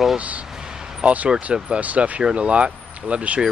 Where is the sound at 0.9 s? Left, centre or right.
Right.